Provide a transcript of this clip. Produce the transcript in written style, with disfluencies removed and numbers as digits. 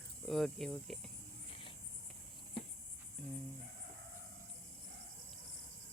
Okay okay.